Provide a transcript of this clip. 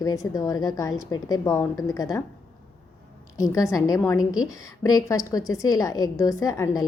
వేసి దోరగా కాల్చి పెడితే బాగుంటుంది కదా. ఇంకా సండే మార్నింగ్కి బ్రేక్ఫాస్ట్కి వచ్చేసి ఇలా ఎగ్ దోశ అండ్.